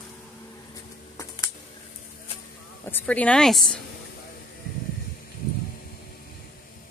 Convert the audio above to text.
Looks pretty nice.